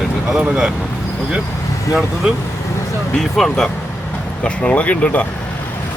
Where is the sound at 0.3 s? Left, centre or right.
Centre.